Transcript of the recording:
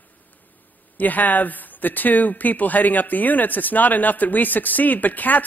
You have the two people heading up the units. It's not enough that we succeed, but CAT